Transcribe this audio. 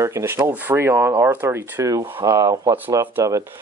Air conditioning, old Freon R32, what's left of it.